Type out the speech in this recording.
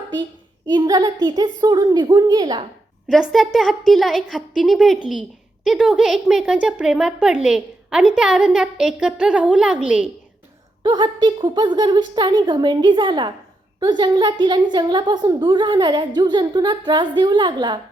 हत्ती इंद्राला तिथेच सोडून निघून गेला. रस्त्यात त्या हत्तीला एक हत्तीनी भेटली. ते दोघे एकमेकांच्या प्रेमात पडले आणि त्या अरण्यात एकत्र राहू लागले. तो हत्ती खूपच गर्विष्ठ आणि घमेंडी झाला. तो जंगलातील आणि जंगलापासून दूर राहणाऱ्या जीवजंतूंना त्रास देऊ लागला.